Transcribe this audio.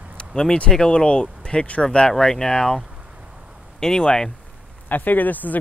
Let me take a little picture of that right now. Anyway, I figure this is a